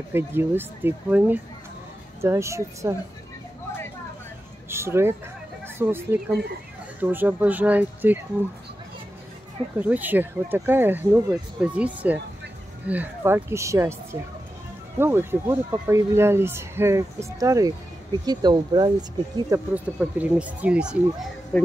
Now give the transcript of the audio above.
Крокодилы с тыквами тащатся. Шрек с осликом тоже обожает тыкву. Ну, короче, вот такая новая экспозиция в парке счастья. Новые фигуры попоявлялись, старые какие-то убрались, какие-то просто попереместились и